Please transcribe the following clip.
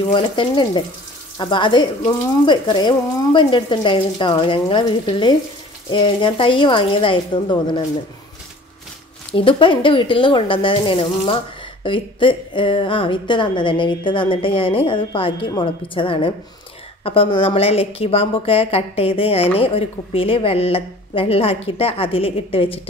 പോലെ തന്നെ ഉണ്ട്. അപ്പോൾ അത് മുമ്പ് കുറേ മുമ്പ് എന്റെ അടുത്തുണ്ടായിരുന്നു കേട്ടോ. ഞങ്ങളെ വീട്ടിൽ ഞാൻ തൈ വാങ്ങിയതായിരുന്നു തോന്നണമെന്ന്. ഇതിപ്പോൾ എന്റെ വീട്ടിൽ നിന്ന് കൊണ്ടുവന്നത് തന്നെയാണ്. ഉമ്മ വിത്ത് തന്നത് തന്നെ. വിത്ത് തന്നിട്ട് ഞാൻ അത് പാകി മുളപ്പിച്ചതാണ്. അപ്പം നമ്മളെ ലക്കി ബാമ്പൊക്കെ കട്ട് ചെയ്ത് ഞാൻ ഒരു കുപ്പിയിൽ വെള്ളമാക്കിയിട്ട് അതിൽ ഇട്ട് വെച്ചിട്ട്.